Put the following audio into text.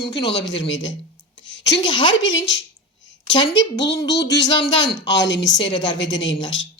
Mümkün olabilir miydi? Çünkü her bilinç kendi bulunduğu düzlemden alemi seyreder ve deneyimler.